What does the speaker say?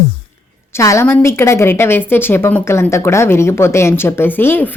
చాలామంది ఇక్కడ గరిట వేస్తే చేప ముక్కలంతా కూడా విరిగిపోతాయి అని చెప్పేసి.